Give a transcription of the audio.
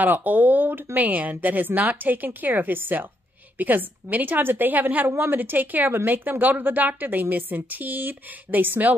An old man that has not taken care of himself. Because many times if they haven't had a woman to take care of and make them go to the doctor, they missing teeth, they smell.